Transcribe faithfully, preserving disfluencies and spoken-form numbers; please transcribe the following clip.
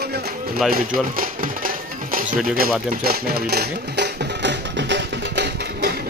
Live visual इस video के माध्यम से अपने अभी देखें।